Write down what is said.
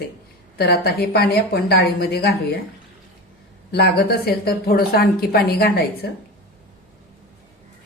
तर आता हे पाणी आपण डाळीमध्ये घालूया. लागत असेल तर थोडंसं आणखी पाणी घालायचं.